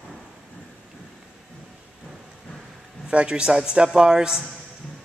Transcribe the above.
Factory side step bars.